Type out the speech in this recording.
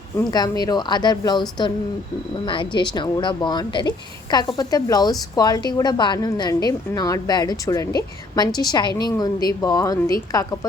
ఇంకా మీరు other బ్లౌజ్తో match చేసినా కూడా బాగుంటుంది. కాకపోతే బ్లౌజ్ క్వాలిటీ కూడా బాగానే ఉందండి, not bad. చూడండి, మంచి షైనింగ్ ఉంది, బాగుంది. కాకపోతే.